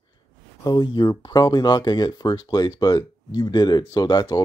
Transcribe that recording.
Well, you're probably not going to get first place, but you did it, so that's all.